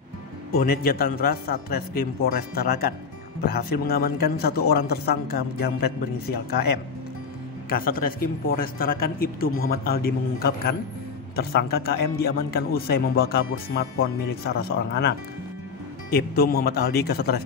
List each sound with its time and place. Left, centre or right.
0.5 s a man's voice: left
16.3 s a man's voice: left